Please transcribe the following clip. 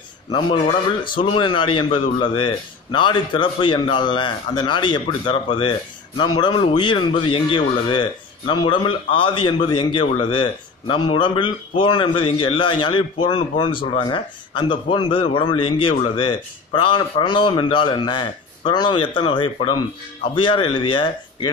நம்ம உடம்பில் சுழுமுனை நாடி என்பது உள்ளது. நாடி திறப்பு என்றால் என்ன? அந்த நாடி எப்படி திறப்பது? நம் உடம்பில் உயிர் என்பது எங்கே உள்ளது? நம் உடம்பில் ஆதி என்பது எங்கே உள்ளது? நம் உடம்பில் பூரணம் என்பது எங்கே? எல்லா ஞானியும் பூரணம் பூரணம்னு சொல்கிறாங்க. அந்த பூரணம் என்பது உடம்பில் எங்கே உள்ளது? பிரணவம் என்றால் என்ன? பிரணவம் எத்தனை வகைப்படும்? ஔவையார் எழுதிய.